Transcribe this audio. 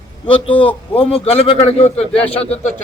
ಇವತ್ತು ಕೋಮು ಗಲಭೆಗಳಿಗೆ ಇವತ್ತು ದೇಶಾದ್ಯಂತ.